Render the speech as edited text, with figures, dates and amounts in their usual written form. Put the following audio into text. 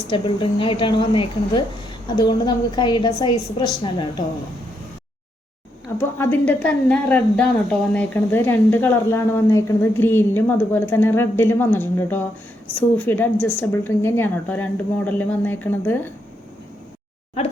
Adjustable ring ആയിട്ടാണ് വന്നേക്കുന്നത്. അതുകൊണ്ട് നമുക്ക് കൈയുടെ സൈസ് പ്രശ്നമല്ല കേട്ടോ. അപ്പോൾ അതിന്റെ തന്നെ റെഡാണ് കേട്ടോ വന്നേക്കണത്. രണ്ട് കളറിലാണ് വന്നേക്കണത്. ഗ്രീനിലും അതുപോലെ തന്നെ റെഡിലും വന്നിട്ടുണ്ട് കേട്ടോ. സൂഫിയുടെ അഡ്ജസ്റ്റബിൾ റിങ് തന്നെയാണ് കേട്ടോ രണ്ട് മോഡലിലും വന്നേക്കണത്.